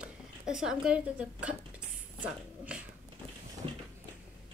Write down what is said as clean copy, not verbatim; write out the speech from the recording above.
So I'm going to do the cup song.